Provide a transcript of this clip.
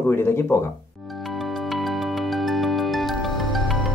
വീഡിയോയിലേക്ക് പോകാം.